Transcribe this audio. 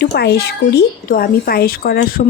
একটু পায়েস করি। তো আমি পায়েস করার সময়।